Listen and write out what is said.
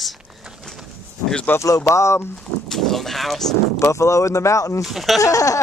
Here's Buffalo Bob. Buffalo in the house. Buffalo in the mountain.